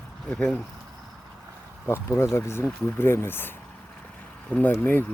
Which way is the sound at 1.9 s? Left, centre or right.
Left.